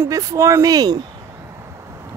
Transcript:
Before me.